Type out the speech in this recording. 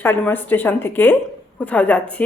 Shalimar station থেকে কোথাও যাচ্ছি।